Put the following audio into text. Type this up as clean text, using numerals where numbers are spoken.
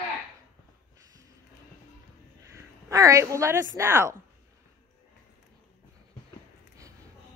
All right, well, let us know.